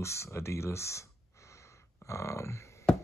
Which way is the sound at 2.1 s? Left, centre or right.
Left.